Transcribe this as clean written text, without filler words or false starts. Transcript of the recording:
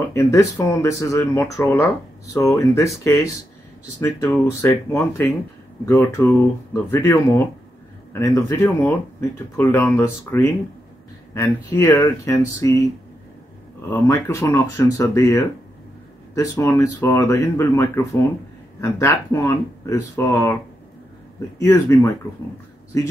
In this phone, this is a Motorola. So in this case, just need to set one thing, go to the video mode, and in the video mode, need to pull down the screen, and here you can see microphone options are there. This one is for the inbuilt microphone, and that one is for the USB microphone. So you